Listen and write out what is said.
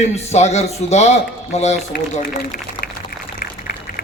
सागर सुद्धा मला या समोर त्या ठिकाणी दिसतो.